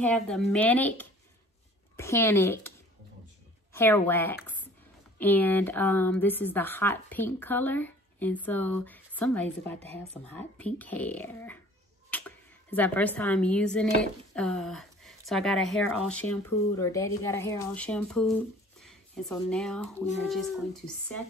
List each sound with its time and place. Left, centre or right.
0.0 s a woman's voice: centre
3.7 s a woman's voice: centre
4.4 s a sound: centre
5.2 s a woman's voice: centre